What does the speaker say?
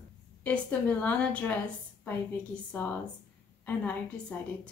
It's the Milana dress by Vikisews, and I've decided